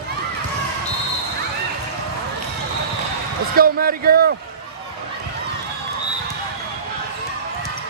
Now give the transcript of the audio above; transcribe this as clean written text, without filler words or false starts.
Let's go, Maddie girl.